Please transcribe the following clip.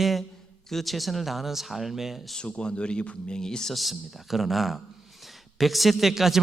그 최선을 다하는 삶의 수고와 노력이 분명히 있었습니다. 그러나 100세 때까지.